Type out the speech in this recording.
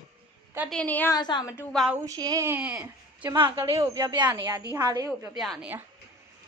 ကတင်နေရအစမတူပါဘူးရှင်။ကျမကလေးကိုပြောပြနေရဒီဟာလေးကိုပြောပြနေရ။